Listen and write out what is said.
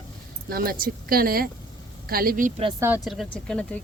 நம்ம சிக்கனு கழுவி ஃப்ரெஷ்ஷாக வச்சுருக்கிற சிக்கனை தூக்கி.